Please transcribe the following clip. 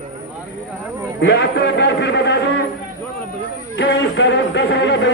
मैं आपको एक बार फिर बता दूं कि इस 10 रोजा।